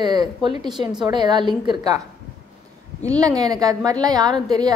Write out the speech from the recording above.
பொலிட்டிஷியன்ஸோட ஏதாவது லிங்க் இருக்கா? இல்லைங்க, எனக்கு அது மாதிரிலாம் யாரும் தெரியாது.